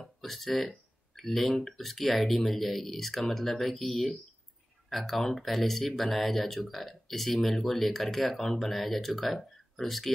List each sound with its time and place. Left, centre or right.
0.0 s speech: centre